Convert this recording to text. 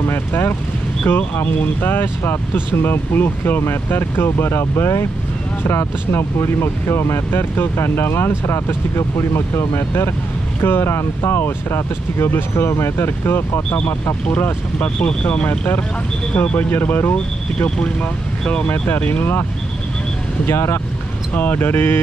Ke Amuntai 190 km, ke Barabai 165 km, ke Kandangan 135 km, ke Rantau 113 km, ke Kota Martapura 40 km, ke Banjarbaru 35 km. Inilah jarak dari